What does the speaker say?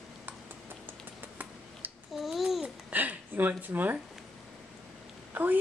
You want some more? Oh,